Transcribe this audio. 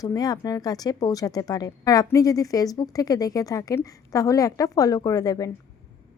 আপনার কাছে পৌঁছাতে পারে। আর আপনি যদি ফেসবুক থেকে দেখে থাকেন তাহলে একটা ফলো করে দেবেন।